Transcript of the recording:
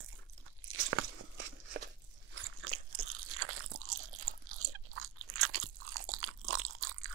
(no speech)